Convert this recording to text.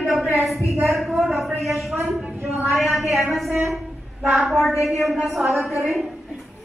Doctor SP Garg को doctor Yashwant जो हमारे यहाँ के MS हैं, फ्लावर पॉट देके उनका स्वागत करें।